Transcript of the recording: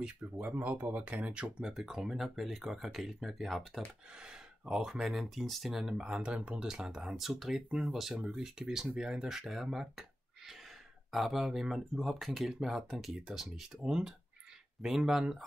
Mich beworben habe, aber keinen Job mehr bekommen habe, weil ich gar kein Geld mehr gehabt habe, auch meinen Dienst in einem anderen Bundesland anzutreten, was ja möglich gewesen wäre in der Steiermark. Aber wenn man überhaupt kein Geld mehr hat, dann geht das nicht. Und wenn man